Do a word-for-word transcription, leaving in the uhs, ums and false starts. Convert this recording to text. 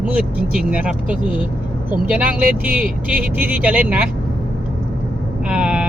มืดจริง ๆ นะครับ ก็คือผมจะนั่งเล่นที่ที่ที่ที่จะเล่นนะ อ่า